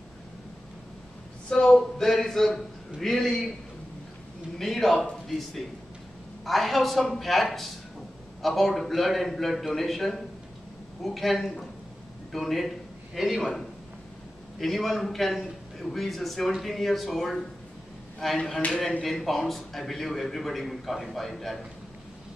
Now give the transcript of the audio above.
So there is a really need of this thing. I have some facts about blood and blood donation. Who can donate? Anyone. Anyone who is 17 years old and 110 pounds, I believe everybody would qualify that.